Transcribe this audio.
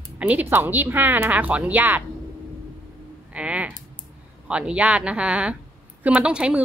อันนี้12-25นะคะ ขออนุญาต ขออนุญาตนะคะ คือมันต้องใช้มือ